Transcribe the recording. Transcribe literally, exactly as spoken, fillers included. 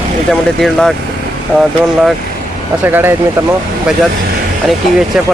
याच्यामध्ये दीड लाख, अं, दोन लाख अशा गाड्या आहेत मित्रांनो. बजाज आणि टी व्ही एसच्या पण.